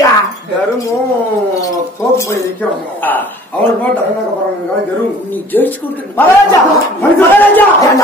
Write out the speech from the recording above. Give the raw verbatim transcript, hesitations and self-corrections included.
தருமும் தோப்பு போய் நிக்கிறோம். அவனுக்கு மட்டும் அங்க போறாங்க. தரும் நீ ஜெயிச்சு கொடுத்து மகாராஜா மகாராஜா.